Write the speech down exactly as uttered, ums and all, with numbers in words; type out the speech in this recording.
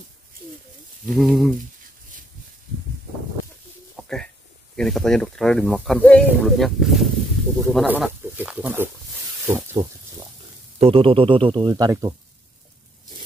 Hmm. Oke, ini katanya dokternya dimakan mulutnya. Mana mana? Tuh, tuh, tuh, tuh, tuh, tuh, tuh, tuh, tuh, tuh, ditarik tuh.